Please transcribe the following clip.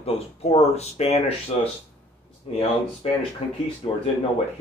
Those poor Spanish, Spanish conquistadors didn't know what